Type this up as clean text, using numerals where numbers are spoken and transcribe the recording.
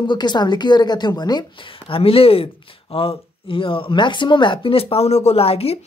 को केसमा हामीले के गरेका थियौँ भने हामीले म्याक्सिमम् ह्याप्पिनेस पाउनको लागि।